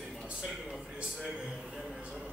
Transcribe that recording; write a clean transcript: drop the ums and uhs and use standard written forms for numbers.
Srbima prije svega, jer vrijeme je za.